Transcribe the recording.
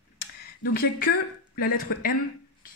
Donc il n'y a que la lettre M.